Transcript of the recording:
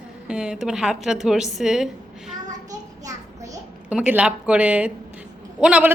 হ্যাঁ, তোমার হাতটা ধরছে, তোমাকে লাভ করে। ও না বলে।